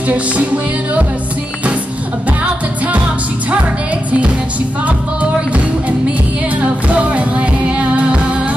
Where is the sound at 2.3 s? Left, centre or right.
Right.